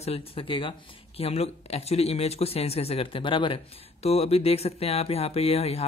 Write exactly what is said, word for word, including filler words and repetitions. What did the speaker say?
चल सकेगा कि हम लोग एक्चुअली इमेज को सेंस कैसे करते हैं, बराबर है। तो अभी देख सकते हैं आप यहाँ पे ये यहाँ।